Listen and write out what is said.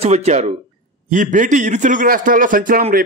వచ్చారు. ఈ భేటీ ఇరు తెలుగు రాష్ట్రాల్లో సంచలనం.